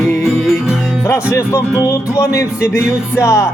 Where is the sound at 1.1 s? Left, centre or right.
Left.